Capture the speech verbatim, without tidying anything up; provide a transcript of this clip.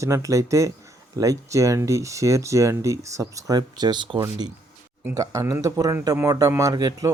నచ్చినట్లయితే లైక్ చేయండి, షేర్ చేయండి, సబ్స్క్రైబ్ చేసుకోండి. ఇంకా అనంతపురం టమోటా మార్కెట్లో.